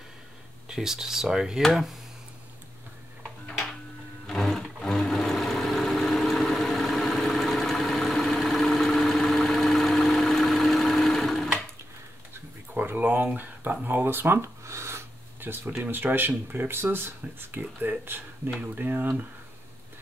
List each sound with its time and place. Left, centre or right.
0.7 s speech: centre
4.3 s vehicle: centre
12.7 s a sound: right
13.8 s speech: right